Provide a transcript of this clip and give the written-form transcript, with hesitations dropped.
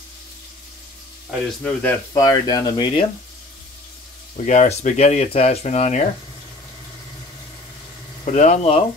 I just moved that fire down to medium. We got our spaghetti attachment on here. Put it on low.